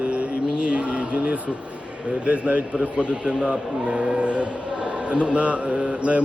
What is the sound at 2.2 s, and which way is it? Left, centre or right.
A man's voice, right.